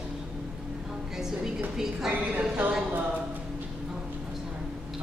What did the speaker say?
Okay, so we can feel Creating a comfortable total of, Oh, I'm sorry.